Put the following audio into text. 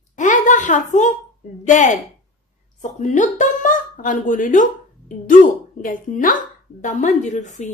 هذا حرف دال، فوق منه الضمة غنقولوا له دو. قالت لنا الضمة نديرو.